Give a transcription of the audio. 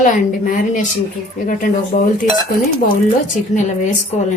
అండి మ్యారినేషన్కి. ఇకటండి ఒక బౌల్ తీసుకొని బౌల్లో చికెన్ ఇలా వేసుకోవాలండి.